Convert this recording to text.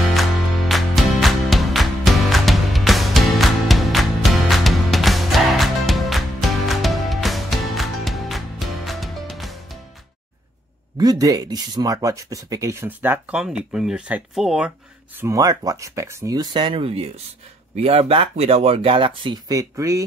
Good day, this is smartwatchspecifications.com, the premier site for smartwatch specs, news, and reviews. We are back with our Galaxy Fit 3.